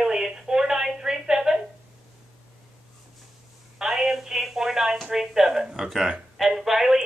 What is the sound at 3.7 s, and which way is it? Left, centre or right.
A woman's voice, centre.